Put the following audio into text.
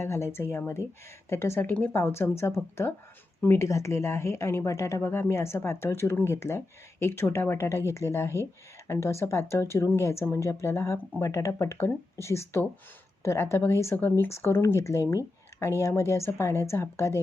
घालायचा यामध्ये. त्याच्यासाठी मी पाव चमचा फक्त मीठ घातलेला आहे. आणि बटाटा बघा मी असं पातळ चिरून घेतला आहे, एक छोटा बटाटा घेतलेला आहे आणि तो असं पातळ चिरून घ्यायचा म्हणजे आपल्याला हा बटाटा पटकन शिजतो. तर आता बघा हे सगळं मिक्स करून घेतलं आहे मी आणि यामध्ये असं पाण्याचा हपका द्यायचा.